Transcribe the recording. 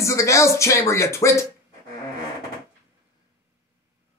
To the gas chamber, you twit!